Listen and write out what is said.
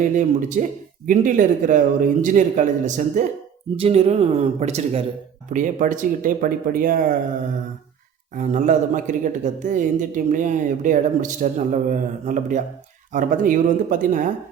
சென்னையிலேயே முடித்து கிண்டியில் இருக்கிற ஒரு இன்ஜினியர் காலேஜில் சேர்ந்து இன்ஜினியரும் படிச்சிருக்காரு. அப்படியே படிச்சுக்கிட்டே படிப்படியாக நல்ல விதமாக கிரிக்கெட்டு கற்று இந்திய டீம்லேயும் எப்படியோ இடம் பிடிச்சிட்டாரு நல்லபடியாக. அவரை பார்த்தீங்கன்னா இவர் வந்து பார்த்திங்கன்னா.